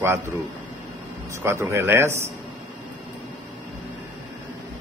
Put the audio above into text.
Os quatro relés.